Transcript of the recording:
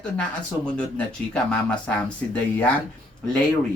Ito na ang sumunod na chika, Mama Sam, si Diane Leary.